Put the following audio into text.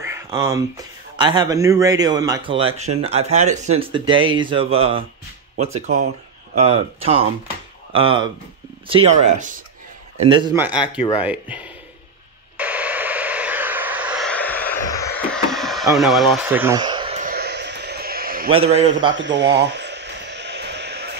I have a new radio in my collection. I've had it since the days of, what's it called? Tom. CRS. And this is my AcuRite. Oh no, I lost signal. Weather radio's about to go off.